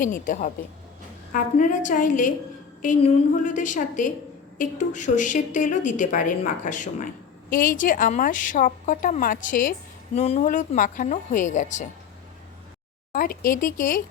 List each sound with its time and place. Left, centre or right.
0.0 s a woman's voice: left
13.1 s a woman's voice: left